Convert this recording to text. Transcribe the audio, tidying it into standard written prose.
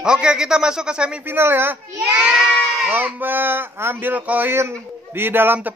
Oke, kita masuk ke semifinal ya. Lomba ambil koin di dalam.